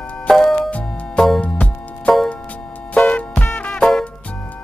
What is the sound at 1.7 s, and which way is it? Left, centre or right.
Music, left.